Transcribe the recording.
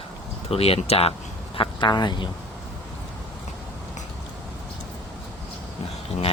ทุเรียนจากภาคใต้โยม ยังไง